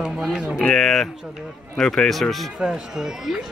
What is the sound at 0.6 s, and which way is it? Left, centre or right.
Speech, centre.